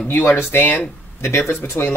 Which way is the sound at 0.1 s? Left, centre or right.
Left.